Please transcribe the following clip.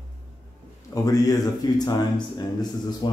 Over the years a few times, and this is just one.